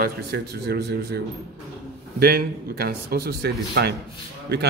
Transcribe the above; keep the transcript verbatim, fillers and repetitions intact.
Reset to zero zero zero. Then we can also set the time. We can